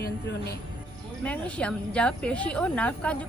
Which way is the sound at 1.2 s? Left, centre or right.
Centre.